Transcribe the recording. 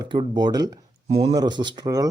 Circuit ബോർഡിൽ 3 റെസിസ്റ്ററുകൾ.